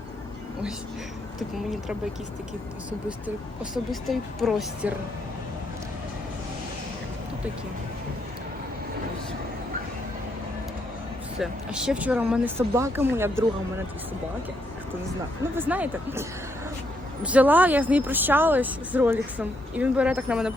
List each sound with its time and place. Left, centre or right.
1.4 s speech: centre
3.1 s speech: centre
11.3 s speech: centre
15.5 s speech: centre
17.2 s speech: centre